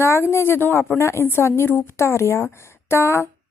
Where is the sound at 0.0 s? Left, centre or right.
Left.